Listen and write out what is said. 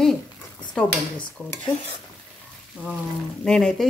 Stove బంద్ చేసుకోవచ్చు. నేనైతే.